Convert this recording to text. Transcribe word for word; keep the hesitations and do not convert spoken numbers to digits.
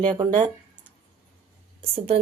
లేకుండా శుభ్రంగా.